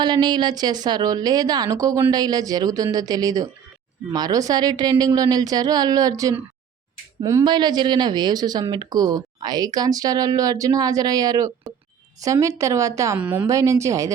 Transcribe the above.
కావాలని ఇలా చేస్తారో లేదా అనుకోకుండా ఇలా జరుగుతుందో తెలీదు. మరోసారి ట్రెండింగ్లో నిలిచారు అల్లు అర్జున్. ముంబైలో జరిగిన waves సమ్మిట్కు icon star Allu Arjun హాజరయ్యారు. సమ్మిట్ తర్వాత ముంబై నుంచి.